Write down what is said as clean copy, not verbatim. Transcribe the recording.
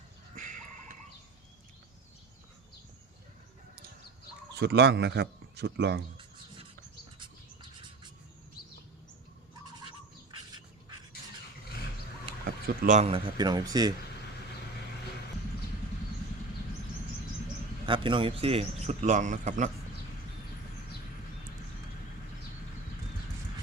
ชุดล่องนะครับ ชุดรอง ครับชุดรองนะครับพี่น้อง FC ครับพี่น้อง FC ชุดรองนะครับเนาะ